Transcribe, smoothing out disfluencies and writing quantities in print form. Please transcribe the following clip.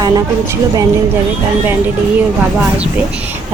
বায়না করেছিল ব্যান্ডেল যাবে, কারণ ব্যান্ডেলে গিয়ে ওর বাবা আসবে।